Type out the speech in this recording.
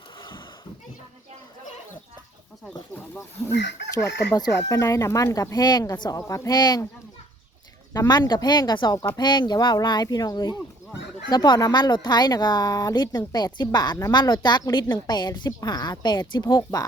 เขาใส่กระสอบบ่ สวดก็บ่สวดปานใด น้ำมันก็แพง กระสอบก็แพง น้ำมันก็แพง กระสอบก็แพง อย่าเว้าหลายพี่น้องเอ้ย เฉพาะน้ำมันรถไถน่ะก็ลิตรหนึ่ง 80 บาท น้ำมันรถจักรลิตรหนึ่ง 85 86 บาท